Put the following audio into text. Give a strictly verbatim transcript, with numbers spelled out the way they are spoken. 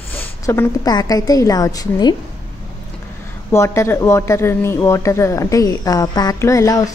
So మనకి pack అయితే ఇలా వచ్చింది. వాటర్ వాటర్ని వాటర్ అంటే ప్యాక్లో ఎలా వస్తుంది.